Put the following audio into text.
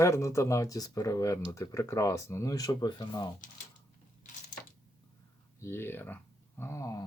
Перевернута, Наутіс перевернутий. Прекрасно. Ну і що по фіналу? Єра. А.